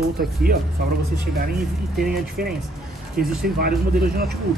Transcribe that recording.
Volta aqui, ó, só para vocês chegarem e terem a diferença. Que existem vários modelos de notebook.